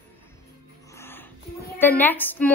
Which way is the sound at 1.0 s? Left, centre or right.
Centre.